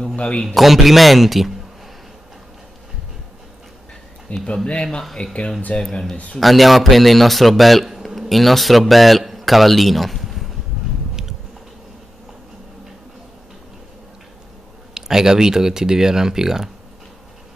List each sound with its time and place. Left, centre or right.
0.1 s a sound: left
0.6 s speech: centre
4.3 s speech: left
5.1 s speech: left
6.4 s speech: centre
15.0 s speech: centre